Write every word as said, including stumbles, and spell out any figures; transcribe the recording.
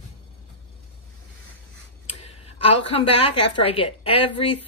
I'll come back after I get everything.